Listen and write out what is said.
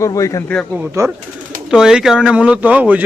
করবো এখান থেকে কবুতর। তো এই কারণে মূলত ওই যে।